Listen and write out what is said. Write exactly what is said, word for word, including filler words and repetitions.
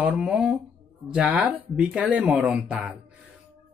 জন্ম যার বিকালে মরণ তার।